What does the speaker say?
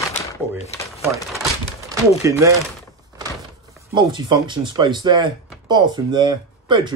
Oh, yeah. Right, walk in there, multi-function space there, bathroom there, bedroom.